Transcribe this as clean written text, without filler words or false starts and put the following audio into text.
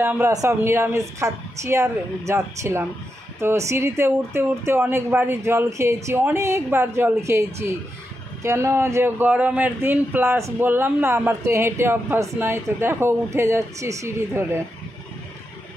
আমরা সব নিরামিষ খাচ্ছি আর যাচ্ছিলাম। তো সিঁড়িতে উঠতে উঠতে অনেকবারই জল খেয়েছি, অনেকবার জল খেয়েছি। কেন যে গরমের দিন, প্লাস বললাম না আমার তো হেঁটে অভ্যাস নাই। তো দেখো উঠে যাচ্ছি সিঁড়ি ধরে।